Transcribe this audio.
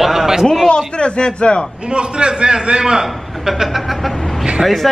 Rumo aos 300 aí, ó. Rumo aos 300, hein, mano? É isso.